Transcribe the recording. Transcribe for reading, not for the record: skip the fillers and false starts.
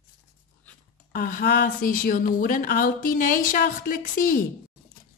Aha, es war ja nur eine alte Nähschachtel.